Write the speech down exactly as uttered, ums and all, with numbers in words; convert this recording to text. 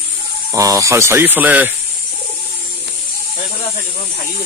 চাৰিওফালে।